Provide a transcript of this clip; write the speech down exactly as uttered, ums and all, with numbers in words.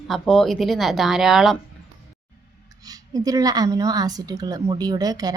അപ്പോൾ ഇതിൽ ധാരാളം ഇതിലുള്ള അമിനോ ആസിഡുകൾ മുടിയുടെ.